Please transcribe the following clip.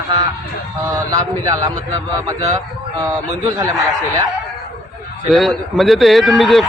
हा लाभ मिळाला, मतलब माझं मंजूर झालं मला शेल्या. ते म्हणजे ते हे तुम्ही जे.